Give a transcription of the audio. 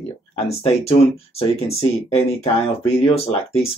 And stay tuned so you can see any kind of videos like this.